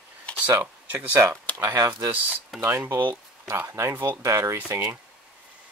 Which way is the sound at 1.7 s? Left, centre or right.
Right.